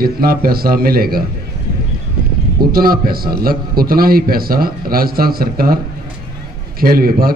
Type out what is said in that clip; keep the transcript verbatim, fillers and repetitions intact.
जितना पैसा मिलेगा उतना पैसा लग उतना ही पैसा राजस्थान सरकार खेल विभाग।